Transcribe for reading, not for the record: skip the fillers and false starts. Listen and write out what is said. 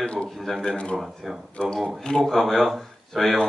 떨리고 긴장되는 것 같아요. 너무 행복하고요. 저희 영화.